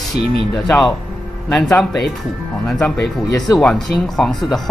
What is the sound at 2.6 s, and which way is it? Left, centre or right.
Speech, centre.